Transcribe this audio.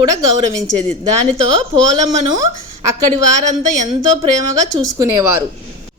కూడా గౌరవించేది. దానితో పోలమ్మను అక్కడి వారంతా ఎంతో ప్రేమగా చూసుకునేవారు.